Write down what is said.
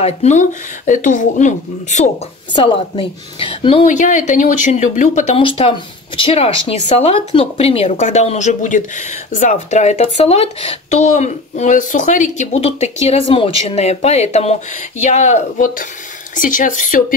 Но сок салатный. Но я это не очень люблю, потому что вчерашний салат, ну, к примеру, когда он уже будет завтра, этот салат, то сухарики будут такие размоченные. Поэтому я вот сейчас все.